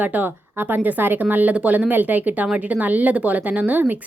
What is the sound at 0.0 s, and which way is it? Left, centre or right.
A woman's voice, right.